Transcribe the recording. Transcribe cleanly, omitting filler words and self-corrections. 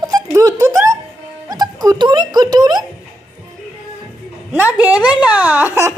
কুটুরি কুটুরি না দেবে না।